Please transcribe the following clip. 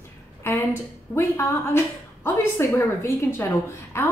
And we are, obviously we're a vegan channel.